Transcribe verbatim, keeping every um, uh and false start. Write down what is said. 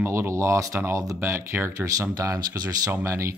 I'm a little lost on all the back characters sometimes 'cause there's so many.